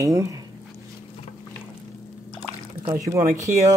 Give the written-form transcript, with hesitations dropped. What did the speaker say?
Because you want to kill